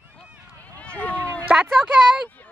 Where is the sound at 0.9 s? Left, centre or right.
Left.